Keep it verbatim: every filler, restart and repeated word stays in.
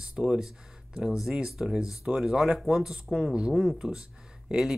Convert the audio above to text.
Resistores, transistor, resistores, olha quantos conjuntos ele